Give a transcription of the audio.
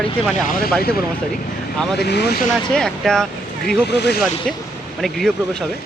বাড়িতে, মানে আমাদের বাড়িতে বলবো, সরি, আমাদের নিমন্ত্রণ আছে একটা গৃহপ্রবেশ বাড়িতে, মানে গৃহপ্রবেশ হবে।